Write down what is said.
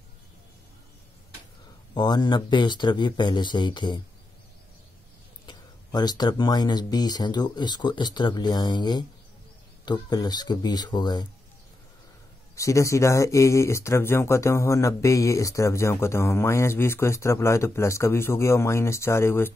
और 90 इस तरफ ये पहले से ही थे, और इस तरफ -20 हैं जो इसको इस तरफ ले आएंगे तो प्लस के 20 हो गए। सीधा सीधा है, ए ये इस तरफ ज्यों का त्यों हो, 90 ये इस तरफ ज्यों का त्यों हो, -20 को इस तरफ लाए तो प्लस का 20 हो गया और -4 को इस।